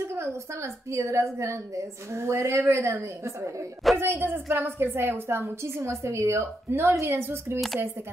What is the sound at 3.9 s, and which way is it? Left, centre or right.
A woman's voice, right.